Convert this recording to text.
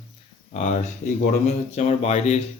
আর এই গরমে হচ্ছে আমার বাইরের।